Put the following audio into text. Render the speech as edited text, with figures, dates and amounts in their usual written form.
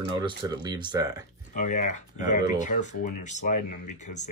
Notice that it leaves that. Oh yeah, you gotta be careful when you're sliding them because